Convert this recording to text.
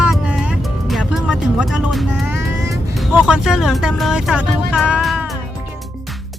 นะ อย่าเพิ่งมาถึงวัดอรุณนะ โอ้คนเสื้อเหลืองเต็มเลยสาธุค่ะ